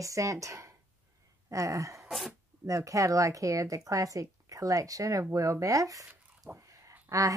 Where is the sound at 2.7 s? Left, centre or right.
Right.